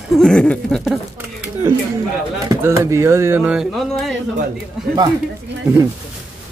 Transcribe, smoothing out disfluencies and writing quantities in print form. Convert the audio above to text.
Entonces envidioso, ¿no es? No, no es eso. Va.